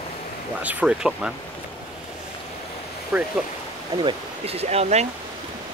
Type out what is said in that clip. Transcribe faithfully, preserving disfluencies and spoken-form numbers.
Well, it's three o'clock, man. Three o'clock. Anyway, this is Ao Nang.